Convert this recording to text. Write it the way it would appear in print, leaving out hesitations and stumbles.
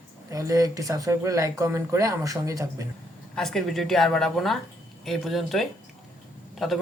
তাহলে একটি সাবস্ক্রাইব করে, লাইক, কমেন্ট করে আমার সঙ্গেই থাকবেন। আজকের ভিডিওটি আর বাড়াবো না, এই পর্যন্তই। ততক্ষণ।